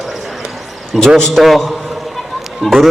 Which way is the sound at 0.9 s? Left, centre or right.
Centre.